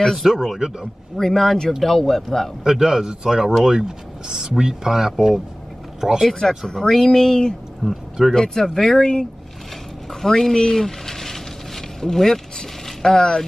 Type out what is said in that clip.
It's still really good though. Reminds you of Dole Whip though. It does. It's like a really sweet pineapple frosting. It's a creamy. There you go. It's a very creamy whipped